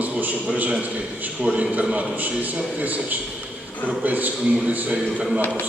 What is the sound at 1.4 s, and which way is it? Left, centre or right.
Speech, centre.